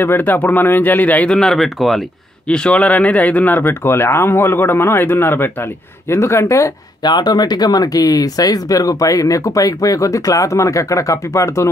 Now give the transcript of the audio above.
పెడితే అప్పుడు మనం ఏం చేయాలి, ఇది 5.5 పెట్టుకోవాలి. ఈ షోల్డర్ అనేది 5.5 పెట్టుకోవాలి. ఆర్మ్ హోల్ కూడా మనం 5.5 పెట్టాలి. ఎందుకంటే ఆటోమేటిక్గా మనకి సైజ్ పెరుగు, పై నెక్కు పైకి పోయే కొద్దీ క్లాత్ మనకి అక్కడ కప్పిపాడుతూనే.